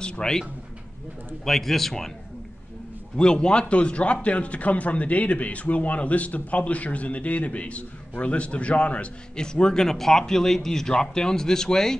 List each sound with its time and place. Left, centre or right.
0.0 s a man's voice: centre
3.2 s a man's voice: centre